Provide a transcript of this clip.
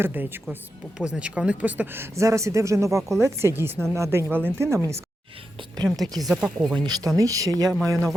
Сердечко, позначка. У них просто зараз іде вже нова колекція, дійсно, на День Валентина. Мені тут прям такі запаковані штани ще. Я маю на увазі.